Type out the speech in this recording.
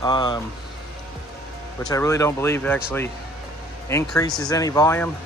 Which I really don't believe actually increases any volume.